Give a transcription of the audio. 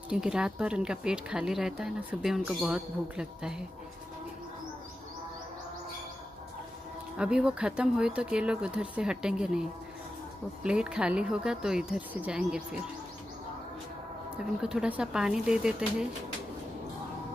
क्योंकि रात भर उनका पेट खाली रहता है ना, सुबह उनको बहुत भूख लगता है। अभी वो ख़त्म हुए तो ये लोग उधर से हटेंगे नहीं, वो प्लेट खाली होगा तो इधर से जाएंगे फिर। अब इनको थोड़ा सा पानी दे देते हैं।